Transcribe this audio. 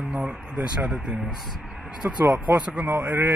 の電車が出ています。一つは高速の LA